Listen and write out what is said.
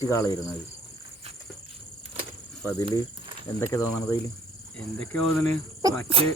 കാളായിരുന്നു അത്. അപ്പം അതിൽ എന്തൊക്കെ തോന്നണത് അതിൽ? എന്തൊക്കെയാ തോന്നുന്നത് മറ്റേ.